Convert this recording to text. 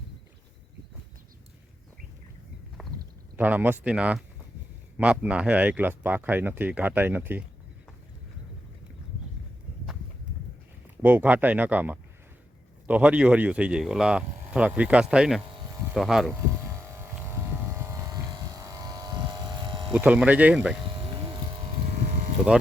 ધાણા મસ્તીના માપના હે, high class, પાખાય નથી, ઘાટાય નથી, બહુ ઘાટાય નકામાં તો હરિયું હરિયું થઈ જાય. ઓલા થોડાક વિકાસ થાય ને તો સારું. ઉથલ મરાઈ જાય ને ભાઈ તો.